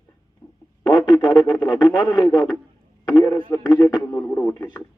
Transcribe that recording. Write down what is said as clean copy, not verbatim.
Party కార్యకర్తల అభిమానులే కాదు, TRS లో బీజేపీలో ఉన్న వాళ్ళు కూడా ఓట్లేశారు.